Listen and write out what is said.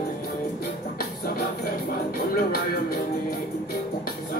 Ça va faire mal. Comme le Royaume-Uni.